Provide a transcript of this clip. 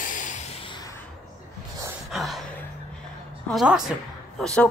That was awesome. That was so